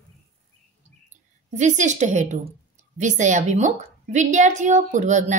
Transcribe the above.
વિશિષ્ટ હેતુ: વિષયાભિમુખ વિદ્યાર્થીઓ પૂર્વજ્ઞાન.